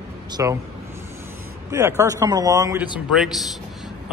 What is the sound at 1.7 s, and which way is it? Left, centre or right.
A man's voice, centre.